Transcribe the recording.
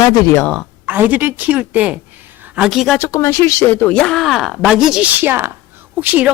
엄마들이요, 아이들을 키울 때 아기가 조그만 실수해도 야, 마귀짓이야. 혹시.